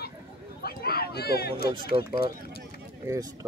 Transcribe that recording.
Dipak Mondal stopper.